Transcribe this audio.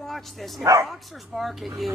Watch this. If boxers bark at you,